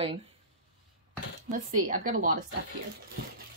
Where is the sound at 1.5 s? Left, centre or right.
Right.